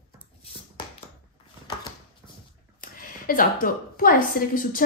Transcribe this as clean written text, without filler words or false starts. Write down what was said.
Esatto, può essere che succeda.